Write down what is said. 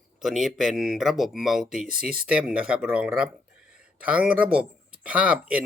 ตัวนี้เป็นระบบ Multi System นะครับ รองรับ ทั้งระบบภาพ